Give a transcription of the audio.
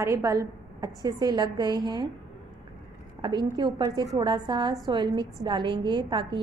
सारे बल्ब अच्छे से लग गए हैं। अब इनके ऊपर से थोड़ा सा सॉइल मिक्स डालेंगे ताकि।